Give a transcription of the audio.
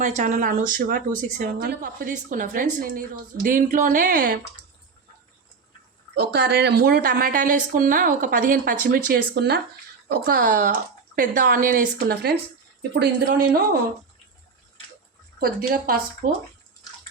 My channel Anu Shiva 2671. పప్పు తీసుకున్నా friends. నేను ఈరోజు దీంట్లోనే ఒక 3 టమాటాలు వేసుకున్నా, ఒక 15 పచ్చిమిర్చి వేసుకున్నా, ఒక పెద్ద ఆనియన్ వేసుకున్నా ఫ్రెండ్స్. ఇప్పుడు ఇందులో నేను కొద్దిగా పసుపు,